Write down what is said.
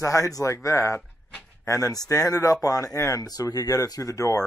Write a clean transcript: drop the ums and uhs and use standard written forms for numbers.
Sides like that, and then stand it up on end so we could get it through the door.